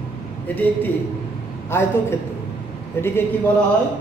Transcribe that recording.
এটি একটি আয়তক্ষেত্র। এটিকে কি বলা হয়?